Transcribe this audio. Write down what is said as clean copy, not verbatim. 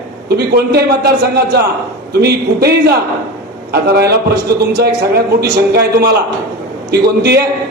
तुम्ही कोणत्याही मतदारसंघात जा, तुम्ही कुठेही जा. आता राहिला प्रश्न तुमचा, एक सगळ्यात मोठी शंका आहे तुम्हाला, ती कोणती आहे?